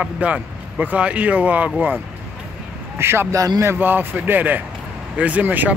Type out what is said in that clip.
Don. Because here wah gwaan. Shop Don never haffi deh deh. Yuh see mi? Shop